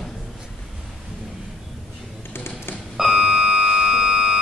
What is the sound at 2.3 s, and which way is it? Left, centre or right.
Typing, left.